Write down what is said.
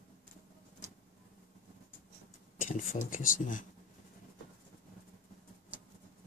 Can't focus now.